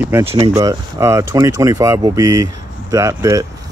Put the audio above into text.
Keep mentioning, but 2025 will be that bit.